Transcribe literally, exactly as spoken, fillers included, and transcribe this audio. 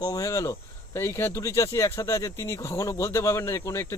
কম হয়ে গেল। তা এইখানে দুটি চাষি একসাথে আছে, তিনি কখনো বলতে পারবেন না যে কোনো একটি।